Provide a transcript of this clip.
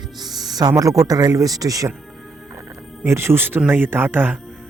Samarlakota railway station. మీరు చూస్తున్న ఈ తాత